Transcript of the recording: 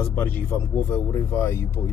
bardziej Wam głowę urywa i